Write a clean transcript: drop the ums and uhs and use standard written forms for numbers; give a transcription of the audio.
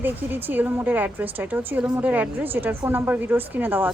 দেখিয়ে দিচ্ছি ইয়েলো মোডের অ্যাড্রেসটা। এটা হচ্ছে ইয়েলো মোডের অ্যাড্রেস, যেটার ফোন নাম্বার ভিডিওর স্ক্রিনে দেওয়া।